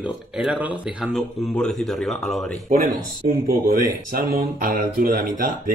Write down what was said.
El arroz dejando un bordecito arriba, ahora lo veréis. Ponemos un poco de salmón a la altura de la mitad de